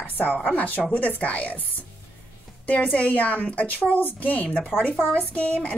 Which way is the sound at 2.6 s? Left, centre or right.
Left.